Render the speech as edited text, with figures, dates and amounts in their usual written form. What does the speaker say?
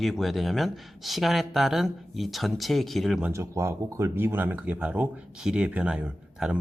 구해야 되냐면 시간에 따른 이 전체의 길이를 먼저 구하고 그걸 미분하면 그게 바로 길이의 변화율. 다른